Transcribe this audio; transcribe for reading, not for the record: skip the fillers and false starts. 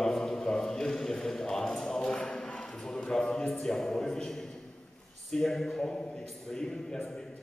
Fotografiert, mir fällt eins auf, du fotografierst sehr häufig mit sehr gekonnten, extremen Perspektiven.